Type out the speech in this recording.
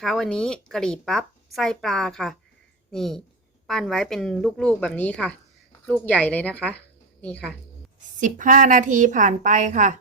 ค่ะวันนี้กะหรี่ปั๊บไส้ปลาค่ะ นี่ปั้นไว้เป็นลูกๆแบบนี้ค่ะ ลูกใหญ่เลยนะคะ นี่ค่ะ 15 นาทีผ่านไปค่ะ